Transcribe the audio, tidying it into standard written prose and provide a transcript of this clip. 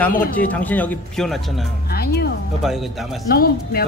다 먹었지. 당신 여기 비워놨잖아. 아니요. 이거 봐, 이거 남았어. 너무 매워.